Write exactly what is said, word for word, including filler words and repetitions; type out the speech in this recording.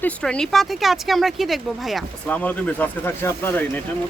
Store Nipa থেকে আজকে আমরা কি দেখবো ভাইয়া? আসসালামু আলাইকুম। আজকে থাকছে আপনার এই নেটের মধ্যে।